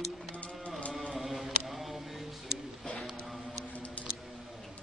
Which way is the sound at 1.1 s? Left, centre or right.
Centre.